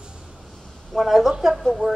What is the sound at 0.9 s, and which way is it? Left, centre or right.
Speech, centre.